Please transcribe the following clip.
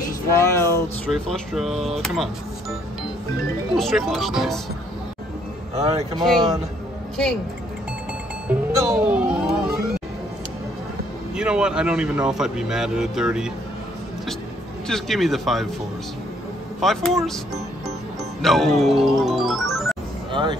This is wild. Straight flush draw. Come on. Ooh, straight flush. Nice. All right, come on. King. No. You know what? I don't even know if I'd be mad at a dirty. Just give me the 5 fours. 5 fours? No. All right,